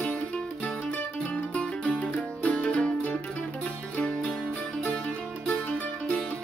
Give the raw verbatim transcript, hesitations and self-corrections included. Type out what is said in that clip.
(no speech)